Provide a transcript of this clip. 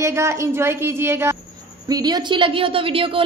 Enjoy कीजिएगा। Video अच्छी लगी हो तो वीडियो को।